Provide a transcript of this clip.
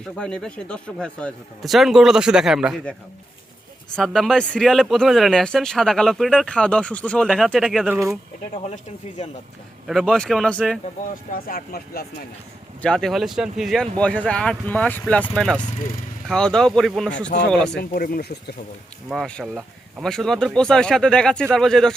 দর্শক ভাই নেবে, সেই দর্শক ভাই চয়েস হতে হবে। তো চলেন গরুগুলো দর্শক দেখাই আমরা। জি, দেখাও। সাদ্দাম ভাই, সিরিয়ালে প্রথমে যারা নিয়ে আসছেন সাদা কালো প্রিন্টের, খাওয়া দাওয়া সুস্থ সবল দেখা যাচ্ছে, এটা কি জাতের গরু? এটা একটা হলস্টেইন ফ্রিজিয়ান বাচ্চা। এটা বয়স কেমন আছে? এটা বয়সটা আছে 8 মাস প্লাস মাইনাস। জাতে হলস্টাইন ফ্রিজিয়ান, বয়স আছে 8 মাস প্লাস মাইনাস, খাওয়া দাওয়া পরিপূর্ণ সুস্থ সবল আছে। একদম পরিপূর্ণ সুস্থ সবল। মাশাআল্লাহ। আমরা শুধুমাত্র প্রচারের সাথে দেখাচ্ছি, তারপর যে দর্শক।